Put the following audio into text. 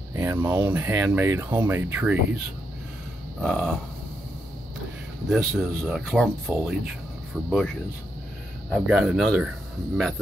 And my own handmade, homemade trees. This is clump foliage for bushes. I've got another method.